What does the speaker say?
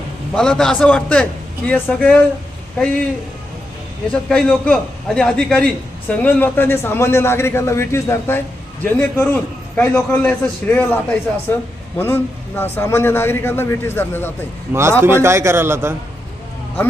मला तर असं वाटतंय की हे सगळे काही याच्यात काही लोक आणि अधिकारी संगनमताने सामान्य नागरिकांना वेठीस धरताय, जेणेकरून काही लोकांना याचं श्रेय लाटायचं असं म्हणून सामान्य नागरिकांना वेठीस धरलं जात आहे. मग आज तुम्ही काय कराल आता? आम्ही